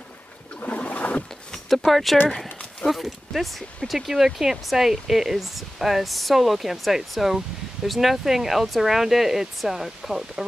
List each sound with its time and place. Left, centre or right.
0.6 s boat: left
1.7 s speech: centre